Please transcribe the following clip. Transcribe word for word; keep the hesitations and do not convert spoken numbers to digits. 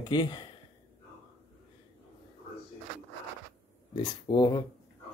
Aqui desse forro.